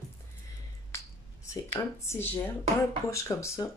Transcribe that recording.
C'est un petit gel, un push comme ça.